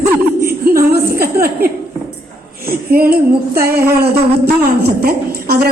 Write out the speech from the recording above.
ನಮಸ್ಕಾರ ಹೇಳಿ ಮುಕ್ತಾಯ ಹೇಳೋದು ಉತ್ತಮ ಅನಿಸುತ್ತೆ. ಆದರೆ.